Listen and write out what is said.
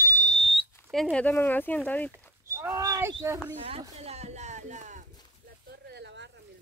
Siéntense, toman asiento ahorita. Ay, qué rico. La torre de la barra, mira.